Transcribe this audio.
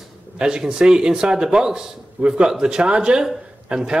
As you can see inside the box, we've got the charger and power.